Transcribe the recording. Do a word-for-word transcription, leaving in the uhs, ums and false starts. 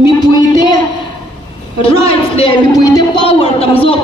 Mipuite rights le mipuite power tam zawk.